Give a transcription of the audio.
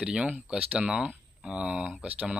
தெரியும், கஷ்டம்தான். கஷ்டம்னா.